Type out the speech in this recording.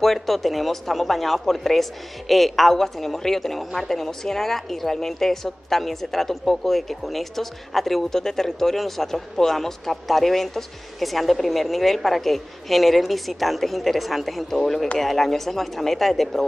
Puerto, estamos bañados por tres aguas, tenemos río, tenemos mar, tenemos ciénaga, y realmente eso también se trata un poco de que con estos atributos de territorio nosotros podamos captar eventos que sean de primer nivel para que generen visitantes interesantes en todo lo que queda del año. Esa es nuestra meta desde Pro.